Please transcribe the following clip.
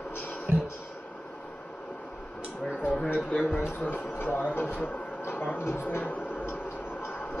Man kan godt have et lavt antal subscribers, så bare.